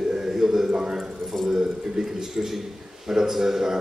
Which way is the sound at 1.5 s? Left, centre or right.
Centre.